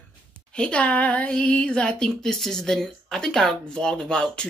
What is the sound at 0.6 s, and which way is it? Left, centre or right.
Speech, centre.